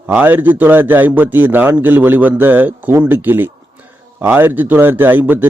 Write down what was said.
1954இல் வெளிவந்த கூண்டு கிளி. 1950.